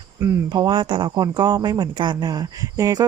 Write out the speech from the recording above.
เพราะว่าแต่ละคนก็ไม่เหมือนกันนะยังไงก็